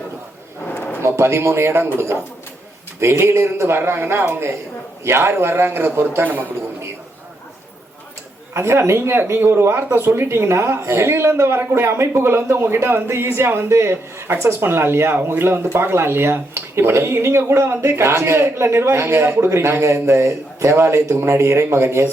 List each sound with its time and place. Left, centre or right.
0.7 s a sound: left
1.0 s a man's voice: right
8.5 s speech: right